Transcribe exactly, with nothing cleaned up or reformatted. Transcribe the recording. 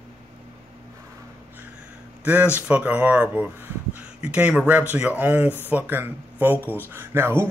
That's fucking horrible. You can't even rap to your own fucking vocals. Now, who